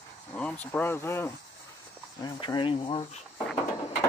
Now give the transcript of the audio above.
Well, I'm surprised that damn tranny works.